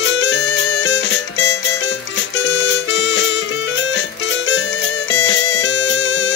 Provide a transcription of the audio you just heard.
(no speech)